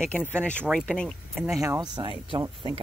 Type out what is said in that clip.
It can finish ripening in the house, and I don't think